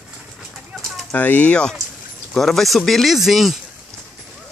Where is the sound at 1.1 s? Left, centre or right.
Left.